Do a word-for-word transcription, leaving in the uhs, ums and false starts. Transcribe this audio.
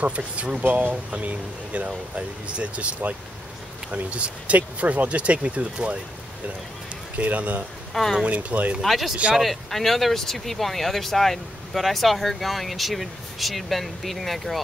Perfect through ball. I mean, you know, is that just like, I mean, just take, first of all, just take me through the play, you know, Kate, on the, on the Um, winning play. You I just got it. I know there was two people on the other side, but I saw her going, and she would she had been beating that girl.